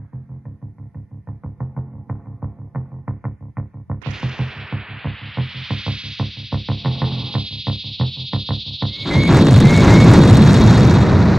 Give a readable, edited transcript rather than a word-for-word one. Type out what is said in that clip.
(no speech)